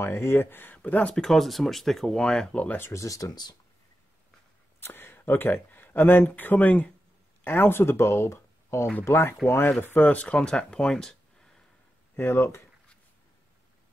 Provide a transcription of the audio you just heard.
Here, but that's because it's a much thicker wire, a lot less resistance. Okay, and then coming out of the bulb on the black wire, the first contact point here, look,